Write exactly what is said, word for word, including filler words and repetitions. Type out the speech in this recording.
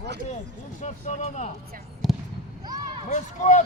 Молодець, інша сторона. Мишко.